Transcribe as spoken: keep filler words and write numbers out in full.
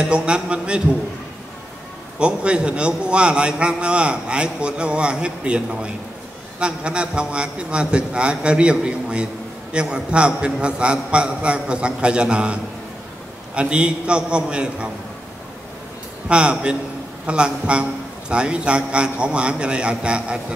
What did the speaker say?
ตรงนั้นมันไม่ถูก ผมเคยเสนอผู้ว่าหลายครั้งแล้วว่าหลายคนแล้วว่าให้เปลี่ยนหน่อย ตั้งคณะทำงานขึ้นมาศึกษาก็เรียบเรียงใหม่เรียกว่าถ้าเป็นภาษาภาษาภาษาคายนา อันนี้ก็ก็ไม่ได้ทำถ้าเป็นพลังทางสายวิชาการของมหาวิทยาลัยอาจจะอาจจะ